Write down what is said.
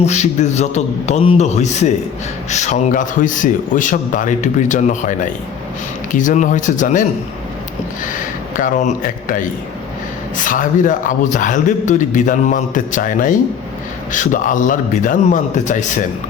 মুশরিকদের যত দ্বন্দ্ব হইছে, সংঘাত হইছে, ওইসব দাড়ি টুপির জন্য হয় নাই। কি জন্য হয়েছে জানেন? কারণ একটাই, সাহাবীরা আবু জাহেলদের তৈরি বিধান মানতে চায় নাই, শুধু আল্লাহর বিধান মানতে চাইছেন।